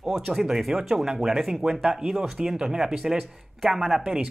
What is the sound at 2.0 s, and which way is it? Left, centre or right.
Speech, centre.